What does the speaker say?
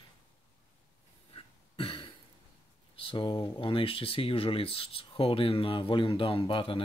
So on HTC usually it's holding volume down button.